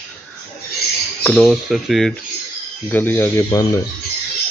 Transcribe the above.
Close street, गली आगे बंद है।